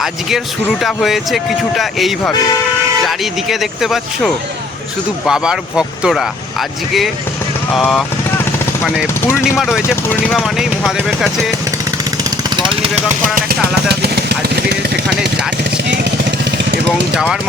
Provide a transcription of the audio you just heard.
আজকের শুরুটা হয়েছে কিছুটা এইভাবে। চারিদিকে দেখতে পাচ্ছ শুধু বাবার ভক্তরা। আজকে মানে পূর্ণিমা রয়েছে, পূর্ণিমা মানেই মহাদেবের কাছে জল নিবেদন করার একটা আলাদা দিন। আজকে সেখানে যাচ্ছি এবং যাওয়ার।